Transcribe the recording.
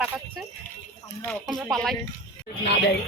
তাকাচ্ছে, আমরা পালাই। না দেয়।